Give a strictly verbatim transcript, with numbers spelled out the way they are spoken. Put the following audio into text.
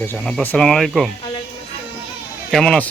চান। আপু, আসসালামু আলাইকুম। ওয়ালাইকুম আসসালাম। কেমন আছেন?